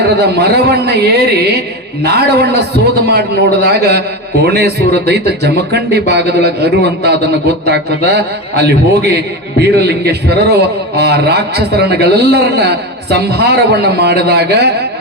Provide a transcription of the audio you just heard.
ಮರವನ್ನ ಏರಿ ನಾಡವನ್ನ ಶೋಧ ಮಾಡಿ ನೋಡಿದಾಗ ಕೋಣೇಶ್ವರ ದೈತ ಜಮಖಂಡಿ ಭಾಗದೊಳಗೆ ಅರುವಂತ ಅದನ್ನು ಗೊತ್ತಾಗ್ತದ. ಅಲ್ಲಿ ಹೋಗಿ ಬೀರಲಿಂಗೇಶ್ವರರು ಆ ರಾಕ್ಷಸರನ್ನಗಳೆಲ್ಲರನ್ನ ಸಂಹಾರವನ್ನ ಮಾಡಿದಾಗ.